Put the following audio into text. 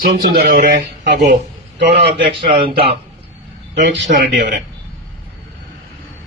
ಸೋಮಸುಂದರ್ ಅವರೇ ಹಾಗೂ ಗೌರವ ಅಧ್ಯಕ್ಷರಾದಂಥ ರವಿಕೃಷ್ಣ ರೆಡ್ಡಿ ಅವರೇ.